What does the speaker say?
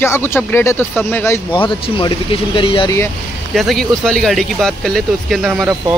क्या कुछ अपग्रेड है, तो सब में गाइस बहुत अच्छी मॉडिफिकेशन करी जा रही है। जैसा कि उस वाली गाड़ी की बात कर ले तो उसके अंदर हमारा फॉग।